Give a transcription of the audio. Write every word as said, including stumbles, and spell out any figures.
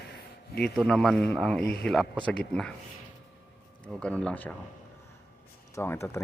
Dito naman ang i-heal up ko sa gitna. O, ganun lang siya. Ito ang itatanim.